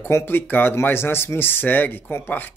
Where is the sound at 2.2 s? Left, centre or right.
Left.